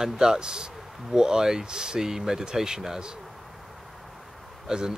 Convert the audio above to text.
And that's what I see meditation as an